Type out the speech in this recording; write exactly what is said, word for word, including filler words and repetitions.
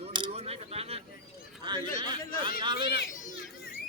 โยนไหนกระตังอ่ะอ่ะยาวเลยนะ